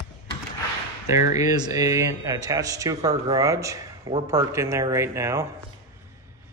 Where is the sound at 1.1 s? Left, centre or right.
Centre.